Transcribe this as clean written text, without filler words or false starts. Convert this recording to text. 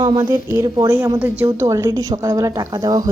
আমাদের এরপরেই আমাদের যেহেতু অলরেডি সকালবেলা টাকা দেওয়া।